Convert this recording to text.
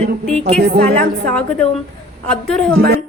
TK സലാം സ്വാഗതവും അബ്ദുറഹ്മാൻ.